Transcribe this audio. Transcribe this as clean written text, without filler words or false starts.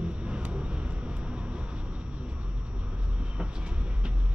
(no speech)